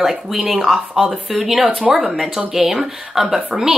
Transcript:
Like weaning off all the food, you know, it's more of a mental game. But for me,